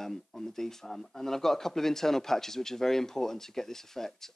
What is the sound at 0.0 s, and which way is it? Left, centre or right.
Speech, centre.